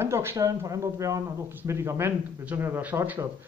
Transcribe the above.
Andockstellen verändert werden und auch das Medikament bzw. der Schadstoff.